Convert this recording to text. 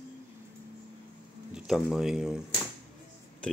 Do tamanho.